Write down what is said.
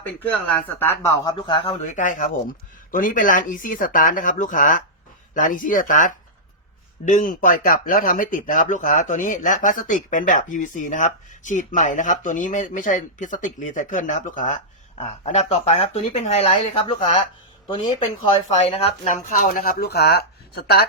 เป็นเครื่องรางสตาร์ทเบาครับลูกค้าเข้ามาดูใกล้ๆครับผม ตัวนี้เป็นราง Easy Start นะครับลูกค้า ราง Easy Start ดึงปล่อยกลับแล้วทำให้ติดนะครับ ลูกค้าตัวนี้และพลาสติกเป็นแบบ PVC นะครับ ฉีดใหม่นะครับ ตัวนี้ไม่ใช่พลาสติกรีไซเคิลนะครับลูกค้าอันดับต่อไปครับตัวนี้เป็นไฮไลท์เลยครับลูกค้า ตัวนี้เป็นคอยไฟนะครับนำเข้านะครับ ลูกค้าสตาร์ท